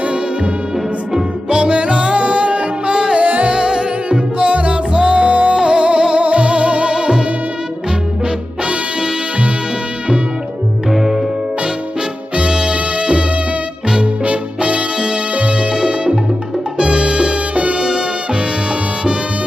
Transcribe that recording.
Con el alma, el corazón.